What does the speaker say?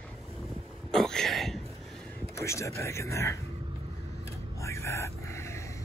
Okay, push that back in there like that.